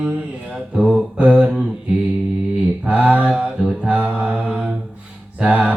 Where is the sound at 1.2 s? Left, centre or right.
Right.